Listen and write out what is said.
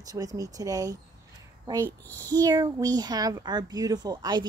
With me today. Right here we have our beautiful ivy.